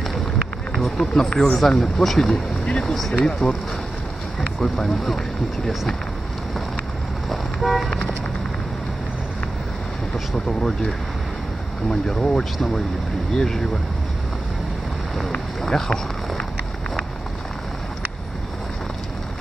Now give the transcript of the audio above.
И вот тут на привокзальной площади стоит вот такой памятник интересный. Это что-то вроде командировочного или приезжего, который приехал.